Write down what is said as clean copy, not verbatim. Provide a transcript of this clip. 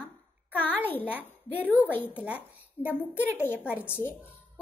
காலையில் வெறும் வயிற்றுல இந்த முக்கிரட்டையை பறித்து.